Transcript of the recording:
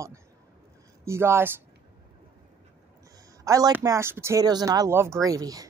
You guys, I like mashed potatoes and I love gravy.